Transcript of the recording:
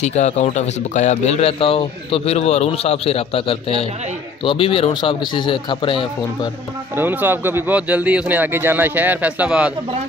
का account office बकाया bill रहता हो तो फिर वो अरुण साहब से रब्ता करते हैं। तो अभी भी अरुण साहब किसी से खप रहे हैं फ़ोन पर। अरुण साहब को भी बहुत जल्दी उसने आगे जाना है शहर फैसलाबाद।